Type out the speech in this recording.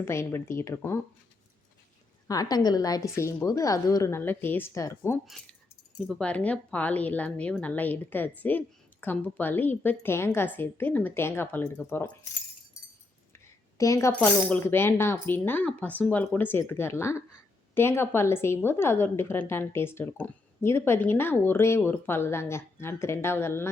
பயன்படுத்திக்கிட்டு இருக்கோம். ஆட்டாங்கல்லில் ஆட்டி செய்யும்போது அது ஒரு நல்ல டேஸ்ட்டாக இருக்கும். இப்போ பாருங்கள், பால் எல்லாமே நல்லா எடுத்தாச்சு. கம்பு பால். இப்போ தேங்காய் சேர்த்து நம்ம தேங்காய் பால் எடுக்க போகிறோம். தேங்காய் பால் உங்களுக்கு வேண்டாம் அப்படின்னா பசும்பால் கூட சேர்த்துக்கரலாம். தேங்காய் பாலில் செய்யும்போது அது ஒரு டிஃப்ரெண்ட்டான டேஸ்ட் இருக்கும். இது பார்த்திங்கன்னா ஒரே ஒரு பால் தாங்க. அடுத்து ரெண்டாவதெல்லாம்.